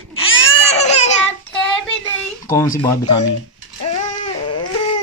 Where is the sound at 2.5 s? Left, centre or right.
Centre.